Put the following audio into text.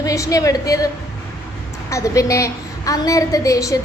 ഭീഷണിപ്പെടുത്തിയത്? അത് പിന്നെ അന്നേരത്തെ ദേഷ്യത്തിൽ.